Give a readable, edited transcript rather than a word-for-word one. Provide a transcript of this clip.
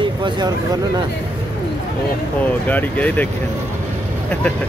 पछि अर्को गर्नु न। ओहो, गाडी केही देखेन।